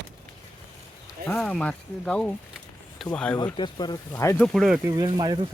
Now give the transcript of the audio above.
हा, मार्च जाऊ. तो हायवर. तेच परत आहे तो पुढं ते वेळ माझ्या.